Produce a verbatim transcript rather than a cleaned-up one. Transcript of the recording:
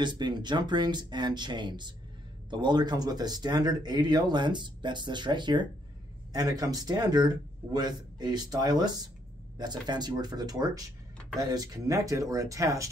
This being jump rings and chains. The welder comes with a standard A D L lens, that's this right here, and it comes standard with a stylus, that's a fancy word for the torch, that is connected or attached.